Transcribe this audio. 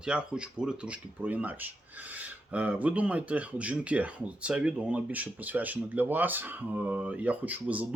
Я хочу поговорити трошки про інакше. Ви думаєте, от жінки, от це відео, воно більше присвячене для вас. Я хочу, щоб ви задумалися.